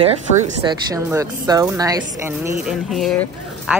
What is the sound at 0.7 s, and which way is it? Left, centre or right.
Speech, centre.